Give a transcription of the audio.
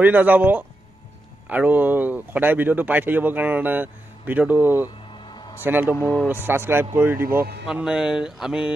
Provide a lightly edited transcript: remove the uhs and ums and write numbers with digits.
নাযাব আৰু সদায় ভিডিঅ'টো পাই থাকিবৰ কাৰণে ভিডিঅ'টো চেনেলটো মোৰ ছাবস্ক্ৰাইব কৰি দিব। মানে আমি।